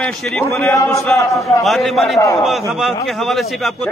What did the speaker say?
शरीक होना है। दूसरा पार्लिमानी इंतखाबात के हवाले से भी आपको।